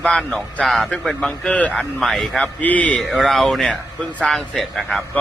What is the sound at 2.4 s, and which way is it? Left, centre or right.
Speech, left.